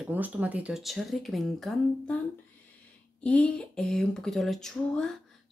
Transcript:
Con unos tomatitos cherry que me encantan y un poquito de lechuga.